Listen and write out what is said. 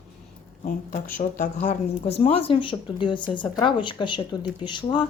От, так що так гарненько змазуємо, щоб туди оця заправочка ще туди пішла.